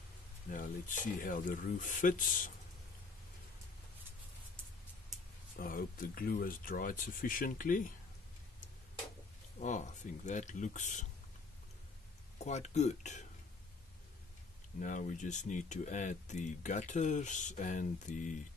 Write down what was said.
Now let's see how the roof fits. I hope the glue has dried sufficiently. Oh, I think that looks quite good. Now we just need to add the gutters and the